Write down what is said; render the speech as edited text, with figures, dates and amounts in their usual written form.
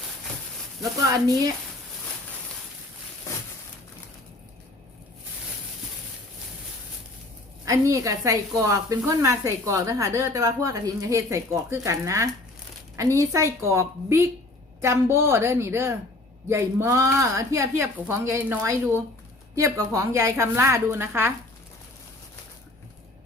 แล้วก็อันนี้ อันนี้ก็ใส่กรอกเป็นคนมาใส่กรอกนะคะ เด้อแต่ว่าพวกกระถินกับเฮ็ดใส่กรอกคือกันนะ อันนี้ไส้กรอก big jumbo เด้อนี่เด้อใหญ่มากเทียบกับของยายน้อยดู เทียบกับของยายคำล่าดูนะคะ